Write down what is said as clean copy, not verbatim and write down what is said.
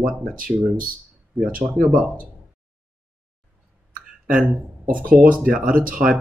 What materials we are talking about. And of course, there are other types.